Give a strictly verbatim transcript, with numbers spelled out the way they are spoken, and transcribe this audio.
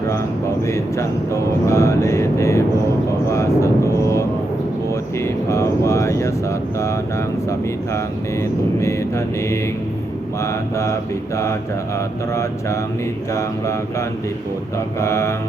รังปเวชชันโตกาเลเทโวปวาสโต โพธิภาวายสัตตานังสมิทางเนตุเมทนิง มาตาปิตาจะอัตราชังนิจจังลาคันติปุตตะกัง